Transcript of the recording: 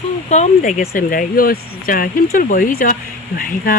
수검 되겠습니다. 요, 자, 힘줄 보이죠? 요 아이가.